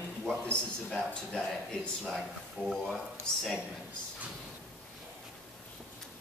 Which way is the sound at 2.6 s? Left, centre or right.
Centre.